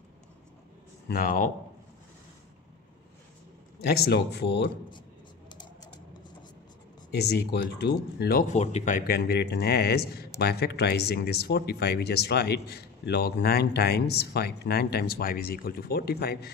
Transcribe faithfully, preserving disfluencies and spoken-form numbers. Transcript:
Now x log four is equal to log forty-five can be written as, by factorizing this forty-five, we just write log nine times five. nine times five is equal to forty-five.